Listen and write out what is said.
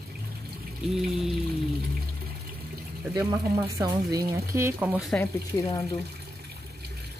E eu dei uma arrumaçãozinha aqui, como sempre, tirando.